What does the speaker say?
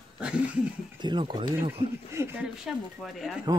Dillo ancora, dillo ancora. Riusciamo fuori, eh? No.